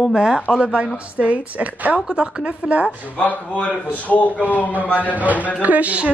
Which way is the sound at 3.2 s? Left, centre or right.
Left.